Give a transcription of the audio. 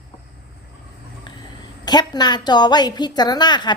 แคปหน้าจอไว้พิจารณาค่ะ